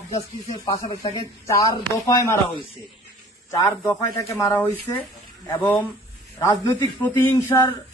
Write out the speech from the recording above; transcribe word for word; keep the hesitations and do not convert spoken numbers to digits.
জাস্টিসের পাশাপাশি তাকে চার দফায় মারা হয়েছে, চার দফায় তাকে মারা হয়েছে এবং রাজনৈতিক প্রতিহিংসার।